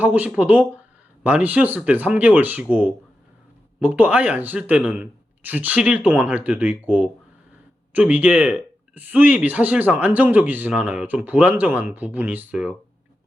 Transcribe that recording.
하고 싶어도 많이 쉬었을 땐 3개월 쉬고, 뭐 또 아예 안 쉴 때는 주 7일 동안 할 때도 있고, 좀 이게 수입이 사실상 안정적이진 않아요. 좀 불안정한 부분이 있어요.